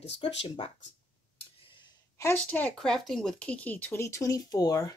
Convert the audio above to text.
Description box. Hashtag crafting with Kiki 2024.